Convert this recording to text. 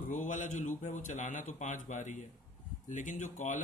रो वाला जो लूप है वो चलाना तो 5 बार ही है, लेकिन जो कॉलम।